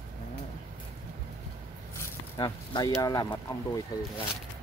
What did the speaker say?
Đây là mật ong ruồi thường là.